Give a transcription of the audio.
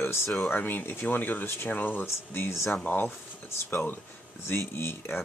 So, I mean, if you want to go to this channel, it's the Zemalf. It's spelled Zemalf.